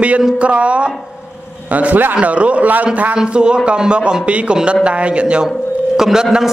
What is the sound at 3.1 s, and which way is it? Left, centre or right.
A man's voice, centre.